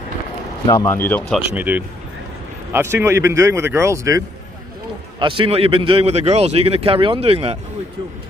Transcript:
Nah, man, you don't touch me, dude. I've seen what you've been doing with the girls, dude. I've seen what you've been doing with the girls. Are you going to carry on doing that?